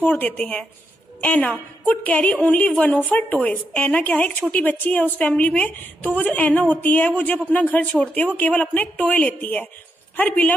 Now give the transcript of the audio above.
छोड़ देते हैं। Anna could carry only one of her toys. Anna क्या है, एक छोटी बच्ची है उस फैमिली में, तो वो जो एना होती है वो जब अपना घर छोड़ती है वो केवल अपना एक टॉय लेती है। हर।